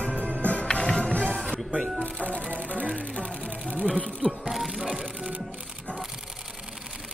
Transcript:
600. 뭐야, 속도.